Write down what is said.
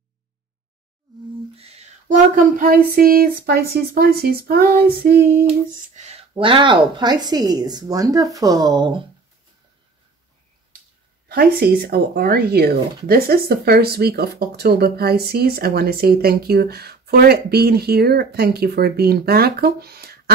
Welcome, Pisces, Pisces, Pisces, Pisces. Wow, Pisces, wonderful. Pisces, how are you? This is the first week of October, Pisces. I want to say thank you for being here. Thank you for being back.